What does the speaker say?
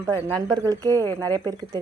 நண்பர்களுக்கே நிறைய பேருக்கு.